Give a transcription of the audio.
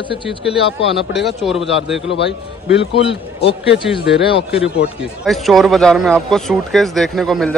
ऐसे चीज के लिए आपको आना पड़ेगा चोर बाजार। देख लो भाई, बिल्कुल ओके चीज दे रहे हैं, ओके रिपोर्ट की। इस चोर बाजार में आपको सूटकेस देखने को मिल।